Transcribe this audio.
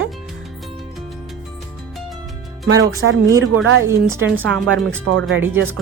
మరి ఒకసారి మీరు కూడా ఈ instant sambar mix powder ready చేసుకుని.